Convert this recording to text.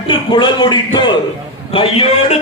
குழல் முடித்தோர் கையோடு.